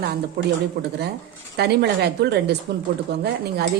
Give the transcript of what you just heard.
நான் அந்த பொடி அப்படியே போட்டுக்கிறேன். தனி மிளகாய் தூள் 2 ஸ்பூன் போட்டுக்கோங்க. நீங்கள்.